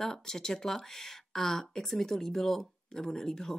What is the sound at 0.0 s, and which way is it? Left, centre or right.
Speech, centre.